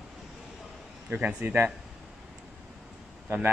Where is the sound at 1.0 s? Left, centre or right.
Right.